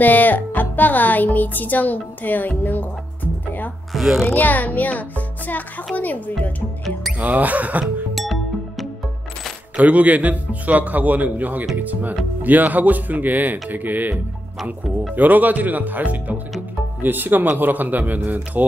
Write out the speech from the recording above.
네, 아빠가 이미 지정되어 있는 것 같은데요. 리아가 왜냐하면 수학 학원을 물려준대요. 아. 결국에는 수학 학원을 운영하게 되겠지만 리아 하고 싶은 게 되게 많고 여러 가지를 난 다 할 수 있다고 생각해. 이게 시간만 허락한다면은 더.